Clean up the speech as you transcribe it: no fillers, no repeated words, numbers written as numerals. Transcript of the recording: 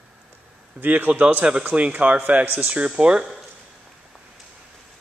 Vehicle does have a clean Carfax history report.